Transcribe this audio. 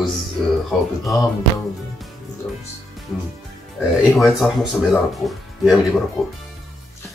خاطب؟ آه، متجوز متجوز. إيه هوايات صلاح محسن بعيد عن الكورة؟ بيعمل إيه بره الكورة؟